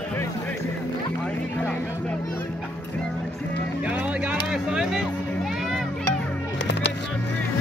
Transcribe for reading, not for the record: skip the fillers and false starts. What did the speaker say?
Y'all got our assignments?